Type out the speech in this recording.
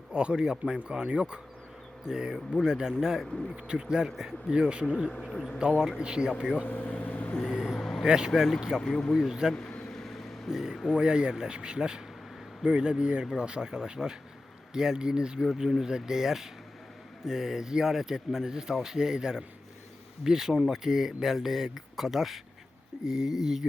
Ahır yapma imkanı yok. Bu nedenle Türkler biliyorsunuz davar işi yapıyor. Reçberlik yapıyor. Bu yüzden ovaya yerleşmişler. Böyle bir yer burası arkadaşlar. Geldiğiniz gördüğünüze değer. Ziyaret etmenizi tavsiye ederim. Bir sonraki beldeye kadar iyi.